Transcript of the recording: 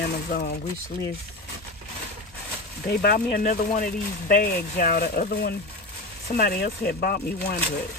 Amazon wish list. They bought me another one of these bags, y'all. The other one, somebody else had bought me one, but